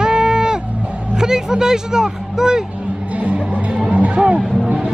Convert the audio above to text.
Geniet van deze dag. Doei. Zo.